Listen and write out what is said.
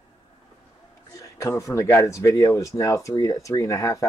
Coming from the guy that's video is now 3.5